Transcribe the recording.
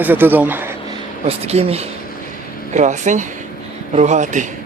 Додому. Ось такий мій красень рогатий.